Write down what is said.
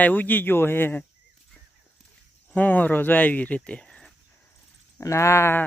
ઉગી ગયો હે હું રોજ આવી રીતે. અને આ.